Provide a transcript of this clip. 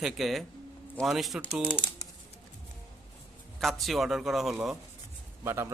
থেকে 1:2 কাচ্চি অর্ডার করা হলো, বাট আমরা।